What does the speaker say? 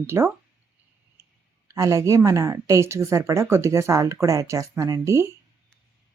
ఇంట్లో. అలాగే మన టేస్ట్కి సరిపడా కొద్దిగా సాల్ట్ కూడా యాడ్ చేస్తున్నానండి.